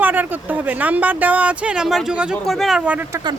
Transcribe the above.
Order করতে হবে, number দেওয়া আছে, নাম্বার যোগাযোগ করবেন আর অর্ডারটা।